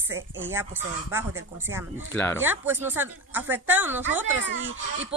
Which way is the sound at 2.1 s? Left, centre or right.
Centre.